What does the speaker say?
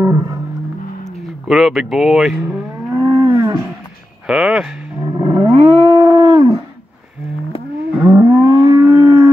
What up, big boy? Huh?